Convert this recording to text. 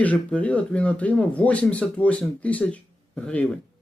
Же період він отримав 88 тисяч гривень.